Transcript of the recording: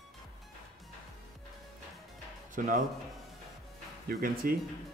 So now you can see.